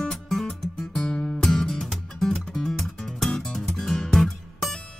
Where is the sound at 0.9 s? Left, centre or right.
Left.